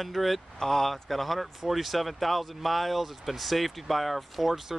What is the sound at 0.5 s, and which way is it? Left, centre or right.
Speech, centre.